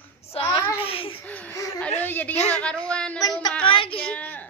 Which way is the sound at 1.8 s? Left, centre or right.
Centre.